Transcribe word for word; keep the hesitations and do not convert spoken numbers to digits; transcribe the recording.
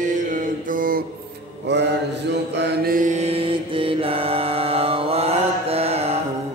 Warzuqni tilawatahu.